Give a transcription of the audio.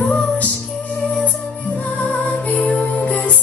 Дорожки замела вьюга.